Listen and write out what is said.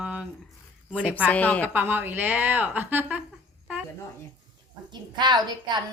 ง มื้อนี้ฝากท้องกับป้าเมาอีกแล้ว เหลือหน่อย มากินข้าวด้วยกัน